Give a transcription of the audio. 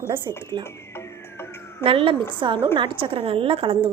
கூட சேர்த்துக்கலாம். நல்லா மிக்ஸ் ஆகணும். நாட்டு சக்கரை நல்லா கலந்து.